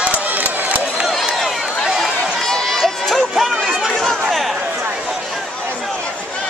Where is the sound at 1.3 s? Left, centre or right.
Centre.